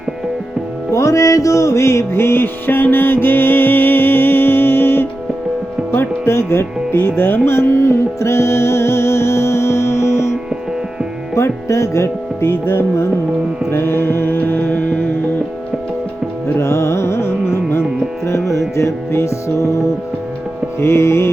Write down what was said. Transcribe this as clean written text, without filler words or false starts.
ಪೊರೆದು ವಿಭೀಷಣಗೆ ಪಟ್ಟಗಟ್ಟಿದ ಮಂತ್ರ, ಪಟ್ಟಗಟ್ಟಿದ ಮಂತ್ರ. ರಾಮ ಮಂತ್ರವ ಜಪಿಸೋ ಹೇ.